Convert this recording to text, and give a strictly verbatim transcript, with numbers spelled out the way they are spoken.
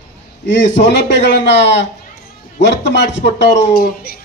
ಈ ಸೌಲಭ್ಯಗಳನ್ನು ಗೊರ್ತು ಮಾಡಿಸಿಕೊಟ್ಟವರು.